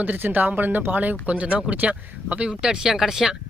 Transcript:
வந்துருச்சு இந்த ஆம்பளை தான் பாலே கொஞ்சம் தான் குடித்தேன். அப்படியே விட்டு அடிச்சான் கடைசியான்.